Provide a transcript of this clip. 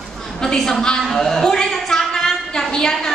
ปฏิสัมพันธ์พูดให้ชัดๆนะ อย่าเพี้ยนนะ